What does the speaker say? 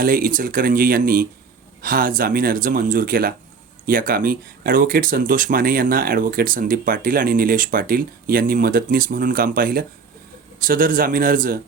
इचलकरंजी यांनी हा जामीन अर्ज मंजूर केला. या कामी ॲडव्होकेट संतोष माने यांना ॲडव्होकेट संदीप पाटील आणि निलेश पाटील यांनी मदतनीस म्हणून काम पाहिलं. सदर जामीन अर्ज.